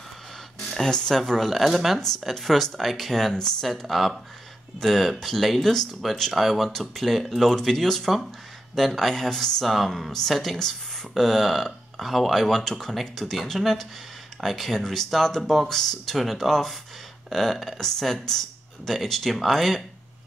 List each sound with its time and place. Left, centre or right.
0.8 s speech: centre
6.3 s speech: centre